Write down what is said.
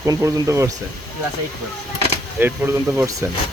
কোন পর্যন্ত পড়ছেন? ক্লাস 8 পড়ছি। 8 পর্যন্ত পড়ছেন।